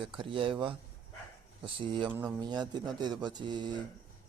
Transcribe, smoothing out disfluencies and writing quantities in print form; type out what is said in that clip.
ખરી આવ્યા. પછી એમને મિયાતી નહોતી, તો પછી.